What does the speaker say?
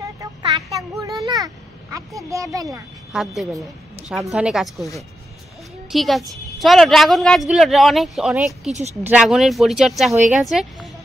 কাঁটাগুলো না হাতে দেবে না, হাত দেবে না, সাবধানে কাজ করবে। ঠিক আছে, চলো। ড্রাগন গাছগুলো অনেক অনেক কিছু ড্রাগনের পরিচর্যা হয়ে গেছে।